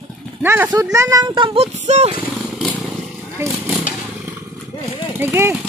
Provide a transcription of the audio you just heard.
Na, nasudlan ng tambutso. Sige.